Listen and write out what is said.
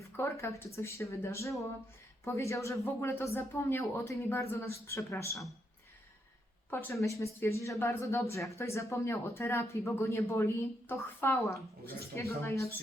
W korkach, czy coś się wydarzyło. Powiedział, że w ogóle to zapomniał o tym i bardzo nas przeprasza. Po czym myśmy stwierdzili, że bardzo dobrze, jak ktoś zapomniał o terapii, bo go nie boli, to chwała. Wszystkiego najlepszego.